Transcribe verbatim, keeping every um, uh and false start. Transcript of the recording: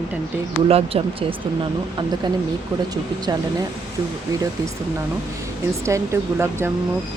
ఏంటంటే గులాబ్ జామ్ చేస్తున్నాను, అందుకని మీకు కూడా చూపించాలనే వీడియో తీస్తున్నాను. ఇన్స్టెంట్ గులాబ్ జాము.